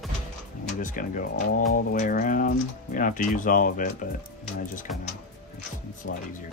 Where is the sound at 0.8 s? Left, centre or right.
Left.